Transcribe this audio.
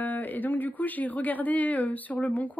Et donc du coup j'ai regardé sur Le Bon Coin.